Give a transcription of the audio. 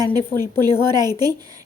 అండి ఫుల్ పులిహోర అయితే.